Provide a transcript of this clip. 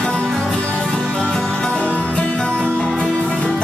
(no speech)